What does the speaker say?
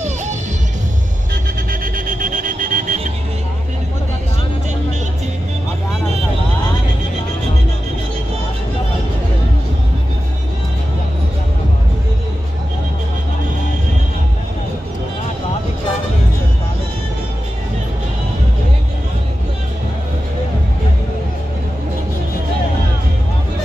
(no speech)